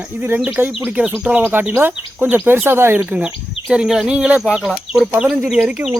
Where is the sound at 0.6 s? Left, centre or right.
Right.